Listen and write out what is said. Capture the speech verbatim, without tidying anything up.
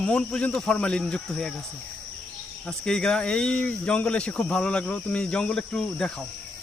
মন পর্যন্ত ফরমালিন যুক্ত হয়ে গেছে। আজকে এই গ্রা- এই জঙ্গলে এসে খুব ভালো লাগলো। তুমি জঙ্গল একটু দেখাও।